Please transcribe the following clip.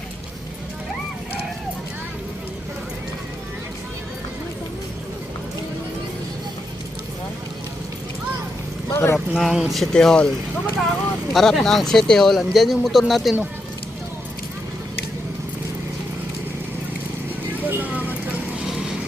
Harap ng City Hall. Harap ng City Hall. Andyan yung motor natin, oh.